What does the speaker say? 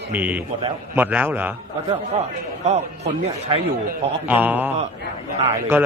มี หมดแล้ว หมดแล้วเหรอ ก็คนเนี่ยใช้อยู่พอออกซิเจนหมดก็ตายเลย ก็